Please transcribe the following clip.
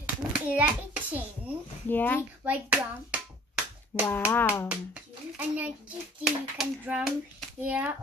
Ila itin. Yeah. White drum. Wow. And then you can drum here.